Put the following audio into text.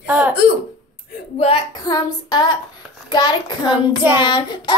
Ooh, what comes up, gotta come down.